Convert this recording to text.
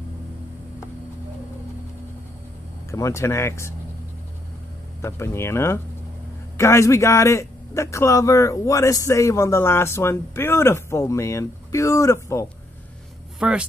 Come on, 10X. The banana. Guys, we got it. The Clover. What a save on the last one. Beautiful, man. Beautiful. First.